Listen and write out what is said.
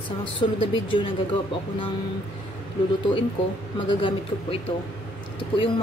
Sa susunod na video, nagagawa po ako ng lulutuin ko. Magagamit ko po ito. Ito po yung